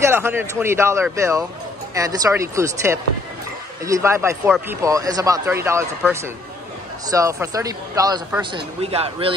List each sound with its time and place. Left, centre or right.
0.0 s speech: centre